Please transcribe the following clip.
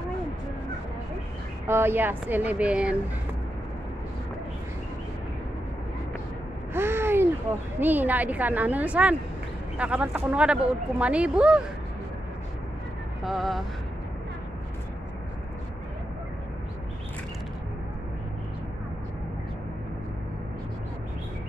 Oh, yes, 11. Ay, nako. Ni, na di kan anusan. Kaman tako no wada baod kumanibo.